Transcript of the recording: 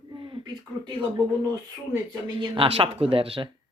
Підкрутила, бо воно сунеться мені на А, шапку держи.